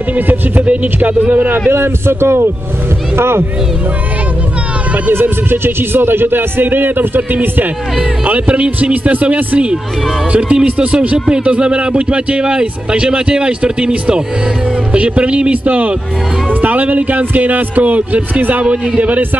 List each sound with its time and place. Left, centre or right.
0.3 s speech: right
1.7 s speech: right
5.1 s a man's voice: right
8.3 s a man's voice: right
14.9 s a man's voice: right